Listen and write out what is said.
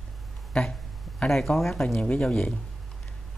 Đây, ở đây có rất là nhiều cái giao diện.